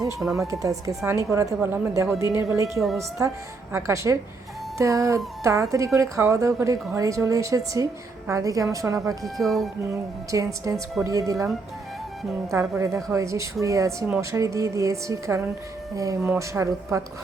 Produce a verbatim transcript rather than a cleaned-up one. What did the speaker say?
সোনামাকে তো আজকে স্নানই করাতে পারলাম না। দেখো দিনের বেলায় কী অবস্থা আকাশের। তা তাড়াতাড়ি করে খাওয়া দাওয়া করে ঘরে চলে এসেছি। আর এদিকে আমার সোনা পাখিকেও চেঞ্জ টেঞ্জ করিয়ে দিলাম। তারপরে দেখো এই যে শুয়ে আছি, মশারি দিয়ে দিয়েছি, কারণ মশার উৎপাত।